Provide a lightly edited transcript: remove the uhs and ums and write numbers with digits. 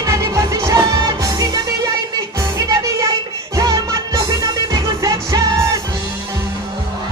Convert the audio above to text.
In the position, in the behind me, in the behind me. Yeah, man, looking at me big section.